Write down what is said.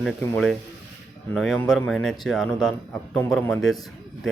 निवडणुकीमुळे नोव्हेंबर महिन्याचे अनुदान ऑक्टोबरमध्येच.